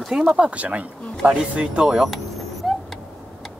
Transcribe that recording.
テーマパークじゃないよ。バリ水筒よ。